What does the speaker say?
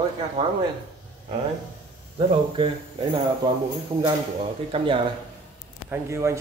Khe thoáng lên. Đấy, rất là ok. Đấy là toàn bộ cái không gian của cái căn nhà này. Thank you anh.